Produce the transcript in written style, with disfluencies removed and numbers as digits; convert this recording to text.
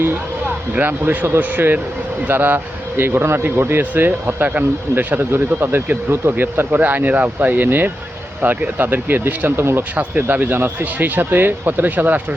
গ্রাম police সদস্যের যারা এই ঘটনাটি ঘটিয়েছে, হত্যাকাণ্ডের সাথে জড়িত, তাদেরকে দ্রুত গ্রেপ্তার করে আইনের আওতায় এনে তাদেরকে দৃষ্টান্তমূলক শাস্তির দাবি জানাচ্ছি। সেই সাথে 45,800।